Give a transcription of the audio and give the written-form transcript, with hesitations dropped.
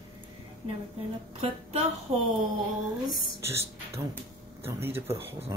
Now we're gonna put the holes. Just don't need to put holes on.